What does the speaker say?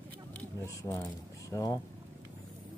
This one. So.